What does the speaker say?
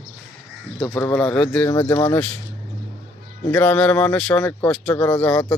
দুপুরবেলা রৌদ্রের মধ্যে মানুষ, গ্রামের মানুষ অনেক কষ্ট করা যায়, হয়তো।